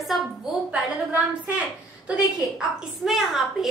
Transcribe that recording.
सब वो पैरेललोग्राम्स हैं। तो देखिए अब इसमें यहाँ पे।